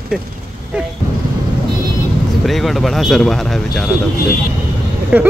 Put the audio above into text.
Spray को बड़ा शर्मा रहा है बेचारा तब से।